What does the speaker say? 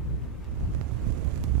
(no speech)